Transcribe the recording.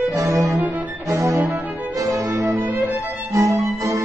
(no speech)